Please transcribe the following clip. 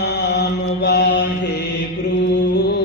Waheguru.